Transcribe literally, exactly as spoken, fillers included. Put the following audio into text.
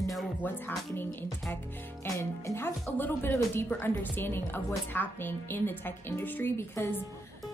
Know of what's happening in tech and, and have a little bit of a deeper understanding of what's happening in the tech industry, because